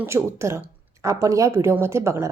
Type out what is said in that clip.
उत्तरं आपण या व्हिडिओमध्ये बघणार.